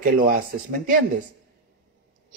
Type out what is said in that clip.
Que lo haces, ¿me entiendes?